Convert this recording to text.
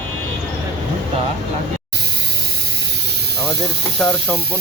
আমাদের পিসার সম্পূর্ণ।